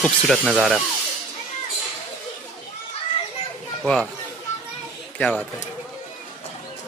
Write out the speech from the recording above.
खूबसूरत नज़ारा, वाह क्या बात है।